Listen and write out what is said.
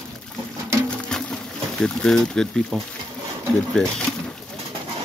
Good food, good people, good fish.